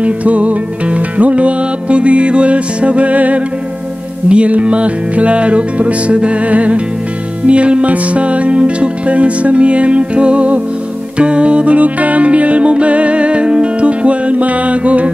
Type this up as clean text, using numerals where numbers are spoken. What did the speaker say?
No lo ha podido el saber, ni el más claro proceder, ni el más ancho pensamiento. Todo lo cambia el momento, cual mago.